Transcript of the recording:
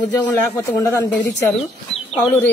ఉద్యోగం లేకపోతే ఉండదని బెదిరించారు. కౌలూరు.